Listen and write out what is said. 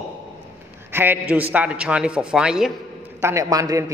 Had you studied Chinese for 5 years? តើអ្នកបានរៀន។